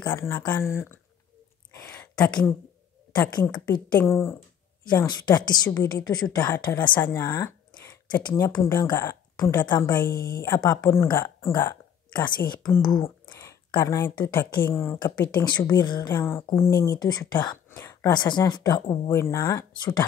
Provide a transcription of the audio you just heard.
Karena kan daging kepiting yang sudah disuwir itu sudah ada rasanya, jadinya bunda tambahi apapun, nggak kasih bumbu, karena itu daging kepiting suwir yang kuning itu sudah rasanya sudah enak, sudah.